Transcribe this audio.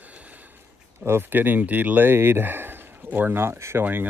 of getting delayed or not showing